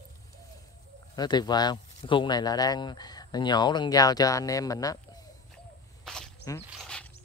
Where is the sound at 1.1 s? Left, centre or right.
Centre.